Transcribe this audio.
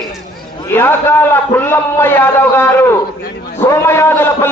యాగాల పుల్లమ్మ యాదవ్ గారు, సోమయాజులపల్లి.